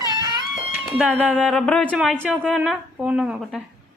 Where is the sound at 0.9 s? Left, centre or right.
Centre.